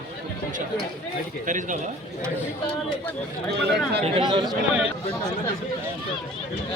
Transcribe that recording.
Curries కావాలా?